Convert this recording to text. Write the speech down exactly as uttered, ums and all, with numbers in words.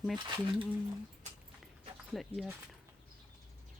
เม็ดทิ้งอืม ละเอียด